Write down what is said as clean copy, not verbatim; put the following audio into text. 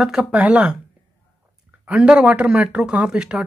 भारत का पहला under water metro कहाँ पे स्टार्ट?